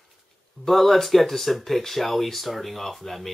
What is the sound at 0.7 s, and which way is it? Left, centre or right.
Speech, centre.